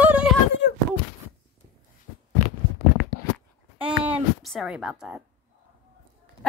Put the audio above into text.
I have to do. Oh. And sorry about that.